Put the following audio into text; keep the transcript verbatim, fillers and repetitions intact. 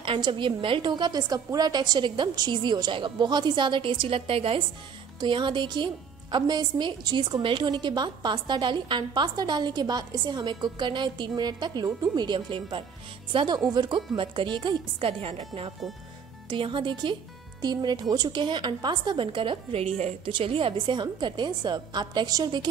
And जब ये melt होगा तो इसका पूरा टेक्सचर एकदम चीज़ी हो जाएगा। बहुत ही ज़्यादा टेस्टी लगता है गाइस। तो यहाँ देखिए, अब मैं इसमें चीज़ को मेल्ट होने के बाद पास्ता डाली एंड पास्ता डालने के बाद इसे हमें कुक करना है तीन मिनट तक लो to medium flame पर। ज़्यादा ओवर कुक मत करिएगा, इसका ध्यान रखना है आपको। तो यहाँ देखिए तीन मिनट हो चुके हैं एंड पास्ता बनकर अब रेडी है। तो चलिए अब इसे हम करते हैं सर्व। आप टेक्सचर देखिए।